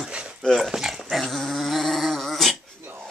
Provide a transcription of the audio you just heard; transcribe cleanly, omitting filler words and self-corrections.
But.